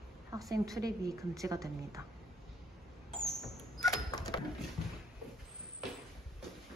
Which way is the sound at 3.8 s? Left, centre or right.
Centre.